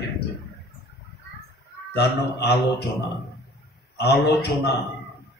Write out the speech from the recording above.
কিন্তু তার নাম আলোচনা। আলোচনা।